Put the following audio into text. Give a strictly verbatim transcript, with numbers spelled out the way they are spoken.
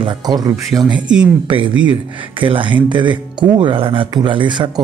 La corrupción es impedir que la gente descubra la naturaleza.